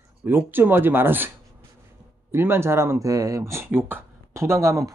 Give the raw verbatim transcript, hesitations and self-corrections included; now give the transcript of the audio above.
욕 좀 하지 말아주세요. 일만 잘하면 돼. 무슨 욕, 부담 가면.